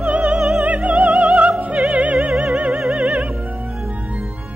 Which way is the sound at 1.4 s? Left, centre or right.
Right.